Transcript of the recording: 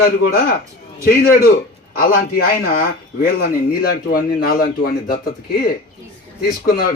కూడా చేయలేడు. అలాంటి ఆయన వీళ్ళని నీలాంటి వాడిని నాలాంటి వాడిని దత్తతకి తీసుకున్నాడు.